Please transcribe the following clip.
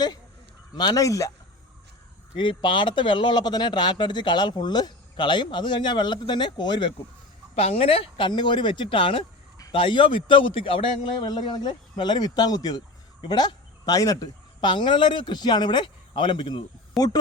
നനയില്ല. ഈ പാടത്ത് വെള്ളമുള്ളപ്പോൾ തന്നെ ട്രാക്ടർ അടിച്ച് കള ഫുള്ള് കളയും. അത് കഴിഞ്ഞ് ആ വെള്ളത്തിൽ തന്നെ കോരി വെക്കും. അപ്പം അങ്ങനെ കണ്ണ് കോരി വെച്ചിട്ടാണ് തയ്യോ വിത്തോ കുത്തി. അവിടെ ഞങ്ങൾ വെള്ളരിയാണെങ്കിൽ വെള്ളരി വിത്താണ് കുത്തിയത്, ഇവിടെ തൈ നട്ട്. അപ്പം അങ്ങനെയുള്ളൊരു കൃഷിയാണ് ഇവിടെ അവലംബിക്കുന്നത്.